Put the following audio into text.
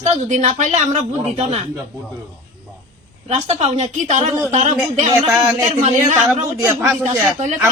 যদি না পাইলে আমরা ভোট দিত না। রাস্তা পাও না কি তারা ভোট দেয়, আমরা কি ভোটের মালিক না, আমরা ভোট দিতেছে, তাহলে তো।